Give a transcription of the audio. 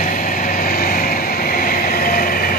(no speech)